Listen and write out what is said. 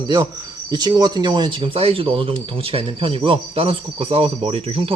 이 친구 같은 경우에는 지금 사이즈도 어느 정도 덩치가 있는 편이고요. 다른 수컷과 싸워서 머리에 좀 흉터.